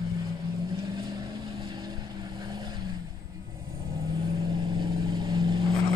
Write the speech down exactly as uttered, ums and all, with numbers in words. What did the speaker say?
(no speech)